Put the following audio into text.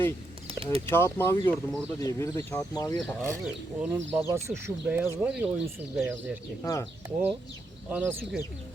Kağıt mavi gördüm orada diye. Biri de kağıt maviye taktı. Abi onun babası şu beyaz var ya, oyunsuz beyaz erkek. Ha. O anası gök.